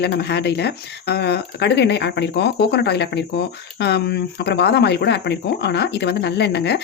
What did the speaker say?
நம்ம ஹேர் டைல கடுகு எண்ணெய் ஆட் பண்ணியிருக்கோம், coconut oil add பண்ணியிருக்கோம், அப்புறம் பாதாம் ஆயில் கூட ஆட் பண்ணியிருக்கோம். ஆனால் இது வந்து நல்ல எண்ணெய்ங்க.